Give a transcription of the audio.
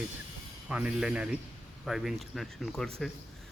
পানির লাইনারি pipe installation করছে।